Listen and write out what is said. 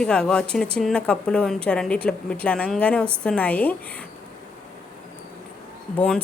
చిన్న చిన్న కప్పులో ఉంచారండి. ఇట్లా ఇట్లా అనంగానే వస్తున్నాయి బోన్స్.